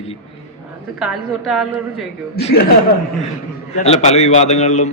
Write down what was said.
അത് കാല് തൊട്ട ആളോട് ചോദിക്കൂ. അല്ല, പല വിവാദങ്ങളിലും.